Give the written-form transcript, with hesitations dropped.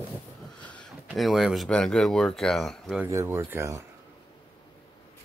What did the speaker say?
Anyway, it's been a good workout. Really good workout.